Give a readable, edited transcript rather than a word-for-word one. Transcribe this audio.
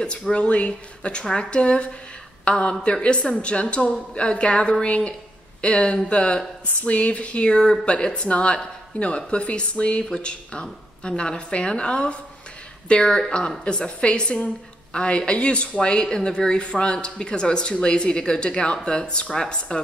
It's really attractive. There is some gentle gathering in the sleeve here, but it's not, you know, a poofy sleeve, which I'm not a fan of. There is a facing. I used white in the very front because I was too lazy to go dig out the scraps of